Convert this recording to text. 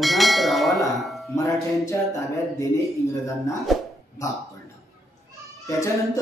रघुनाथरावाला मराठ्यांच्या ताब्यात देणे इंग्रजांना भाग पडलं. त्याच्यानंतर.